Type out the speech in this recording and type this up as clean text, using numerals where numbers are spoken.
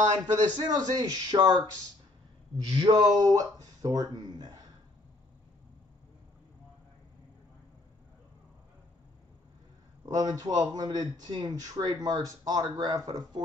For the San Jose Sharks, Joe Thornton. 11-12 limited team trademarks autograph at a